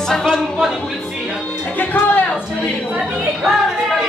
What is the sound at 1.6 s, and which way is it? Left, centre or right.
Music, left.